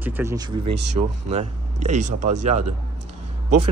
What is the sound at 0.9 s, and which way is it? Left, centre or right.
Speech, centre.